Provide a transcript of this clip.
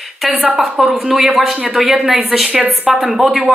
Ten zapach porównuję właśnie do jednej ze świec z Bath & Body.